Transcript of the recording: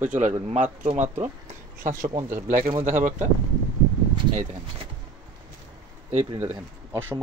চলে আসবেন, মাত্র মাত্র 750। ব্ল্যাকের মধ্যে দেখাবো একটা, এই দেখেন এই প্রিন্টটা দেখেন, অসম্ভব।